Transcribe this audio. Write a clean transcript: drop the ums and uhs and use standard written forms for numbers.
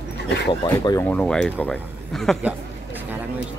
Wis pokoke kaya ngono wae pokoke. Ini juga sekarang wis.